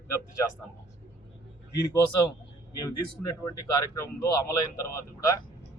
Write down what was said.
విజ్ఞప్తి చేస్తాను. దీనికోసం మేము తీసుకున్నటువంటి కార్యక్రమంలో అమలైన తర్వాత కూడా.